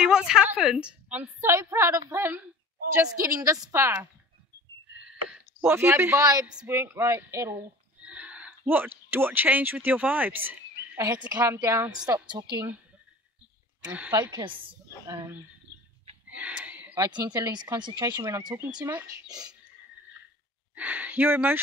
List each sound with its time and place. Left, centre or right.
0.0 s a sound: centre
0.6 s a woman's voice: centre
5.6 s a man's voice: centre
13.8 s a woman's voice: centre
16.3 s a woman's voice: centre
20.7 s speech: centre